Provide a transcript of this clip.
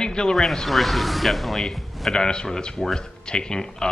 I think Diloranosaurus is definitely a dinosaur that's worth taking